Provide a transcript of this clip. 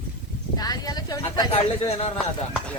आता काढल्याशिवाय येणार नाही आता.